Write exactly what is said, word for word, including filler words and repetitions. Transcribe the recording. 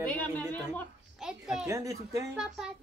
Dígame, mi amor. ¿A quién dice usted? Papá.